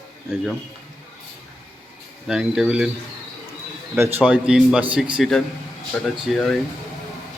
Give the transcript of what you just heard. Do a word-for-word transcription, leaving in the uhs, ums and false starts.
এই যে ডাইনিং টেবিলের এটা ছয় তিন বা সিক্স সিটার, ছটা চেয়ারে।